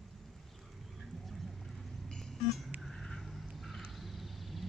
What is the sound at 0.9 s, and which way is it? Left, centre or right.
Vehicle, centre.